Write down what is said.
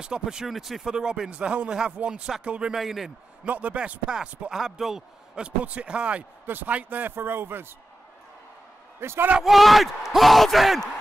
Opportunity for the Robins. They only have one tackle remaining. Not the best pass, but Abdul has put it high. There's height there for Rovers. It's gone out wide! Holding!